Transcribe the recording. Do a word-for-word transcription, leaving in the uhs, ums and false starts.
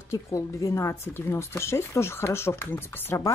Артикул двенадцать девяносто шесть. Тоже хорошо, в принципе, срабатывает.